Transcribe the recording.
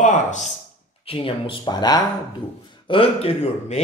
Nós tínhamos parado anteriormente.